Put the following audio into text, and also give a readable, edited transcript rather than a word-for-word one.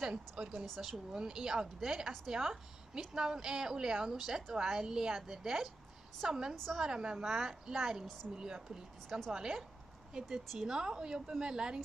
Studentorganisasjonen i Agder, STA. Mitt navn er Olea Norseth, og jeg er leder der. Sammen så har jeg med meg læringsmiljøpolitisk ansvarlig. Jeg heter Tina og jobber med.